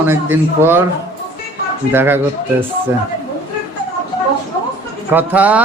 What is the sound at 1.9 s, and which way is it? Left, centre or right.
Speech, centre.